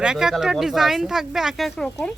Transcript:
এক একটা ডিজাইন থাকবে এক এক রকম।